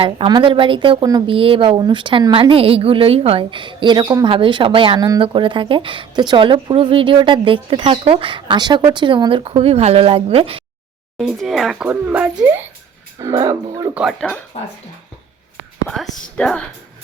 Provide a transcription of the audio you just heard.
আমাদের বাড়িতেও কোনো বিয়ে বা অনুষ্ঠান মানে এইগুলোই হয়, এরকমভাবেই সবাই আনন্দ করে থাকে। তো চলো পুরো ভিডিওটা দেখতে থাকো, আশা করছি তোমাদের খুবই ভালো লাগবে। এই যে এখন বাজে মা ভোর কটা? 5টা। 5টা।